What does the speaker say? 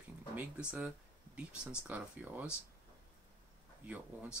Make this a deep sanskar of yours, your own.